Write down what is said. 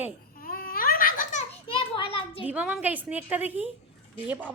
হ্যাঁ, আমার মা কত এ ভয় লাগছে। দিবা মাম গাই স্নেকটা দেখি। এ বাবা।